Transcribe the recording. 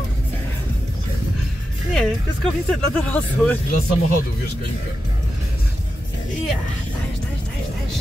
Nie, piaskownica dla dorosłych. Dla samochodów, wiesz, Kalinka. Ja, dajesz, dajesz, dajesz, dajesz.